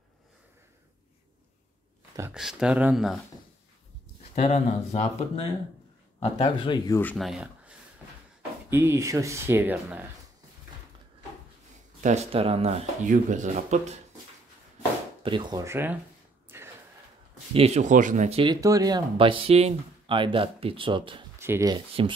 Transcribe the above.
Так, сторона. Сторона западная, а также южная. И еще северная. Та сторона юго-запад. Прихожая. Есть ухоженная территория, бассейн, Айдат 500-700.